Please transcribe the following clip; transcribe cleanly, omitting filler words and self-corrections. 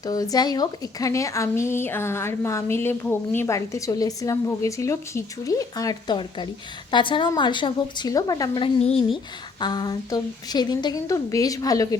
তো যাই হোক, এখানে আমি আর মা মিলে ভোগ নিয়ে বাড়িতে চলে এসেছিলাম। ভোগে ছিল খিচুড়ি আর তরকারি, তাছাড়াও মালসা ভোগ ছিল, বাট আমরা নিইনি। তো সেদিনটা কিন্তু বেশ ভালো।